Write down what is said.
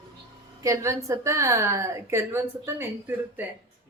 ಕೆಲವೊಂದ್ ಸತ ನೆನ್ಪಿರುತ್ತೆ.